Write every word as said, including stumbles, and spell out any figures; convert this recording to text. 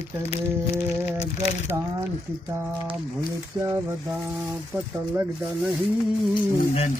तेरे गर्दान किताब भूल क्या वदा पता लगदा नहीं।